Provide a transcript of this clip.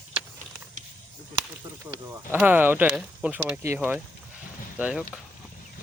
হ্যাঁ, ওটাই, কোন সময় কি হয়। যাই হোক।